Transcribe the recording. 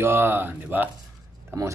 Yan, di ba? Tamo.